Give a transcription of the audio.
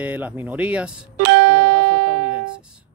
Las minorías y de los afroestadounidenses.